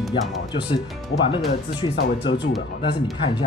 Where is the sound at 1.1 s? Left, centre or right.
Left.